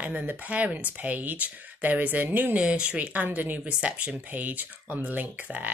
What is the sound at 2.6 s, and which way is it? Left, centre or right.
Speech, centre.